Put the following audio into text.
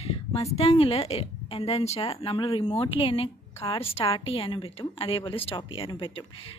മസ്താങ്ങിൽ എന്താണെന്ന് വെച്ചാൽ നമ്മൾ റിമോട്ട്ലി തന്നെ കാർ സ്റ്റാർട്ട് ചെയ്യാനും പറ്റും, അതേപോലെ സ്റ്റോപ്പ് ചെയ്യാനും പറ്റും.